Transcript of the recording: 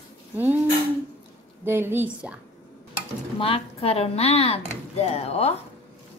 Delícia. Macaronada, ó.